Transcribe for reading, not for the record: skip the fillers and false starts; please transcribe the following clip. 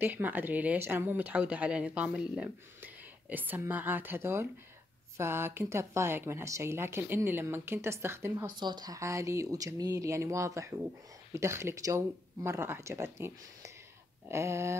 ما أدري ليش، أنا مو متعودة على نظام السماعات هذول، فكنت أتضايق من هالشي. لكن إني لما كنت أستخدمها صوتها عالي وجميل، يعني واضح ودخلك جو، مرة أعجبتني.